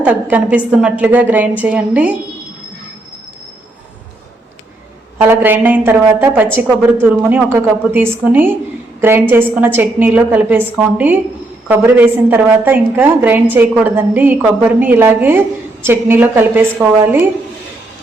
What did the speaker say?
కనిపిస్తున్నట్లుగా grind చేయండి. అలా grind అయిన తర్వాత పచ్చి కొబ్బరి తురుముని ఒక కప్పు తీసుకుని గ్రైండ్ చేసుకున్న చట్నీలో కలిపేసుకోండి. కొబ్బరి వేసిన తర్వాత ఇంకా గ్రైండ్ చేయకూడదండి. ఈ కొబ్బరిని ఇలాగే చట్నీలో కలిపేసుకోవాలి.